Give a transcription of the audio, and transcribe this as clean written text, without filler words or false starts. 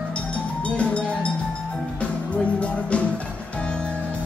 Where you're at, where you want to be.